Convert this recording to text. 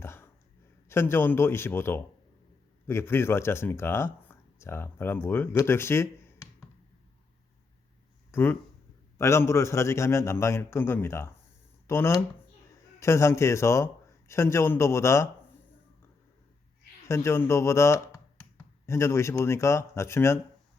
현재 온도 25도. 여기 불이 들어왔지 않습니까? 자, 빨간불. 이것도 역시 빨간불을 사라지게 하면 난방을 끈 겁니다. 또는 켠 상태에서 현재 온도가 25도니까 낮추면.